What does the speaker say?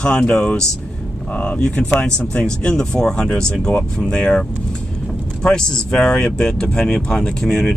Condos, you can find some things in the 400s and go up from there. Prices vary a bit depending upon the community.